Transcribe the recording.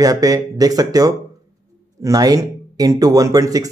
यहाँ पे देख सकते हो 9 × 1.6।